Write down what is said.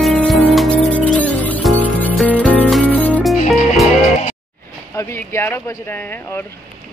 अभी 11 बज रहे हैं और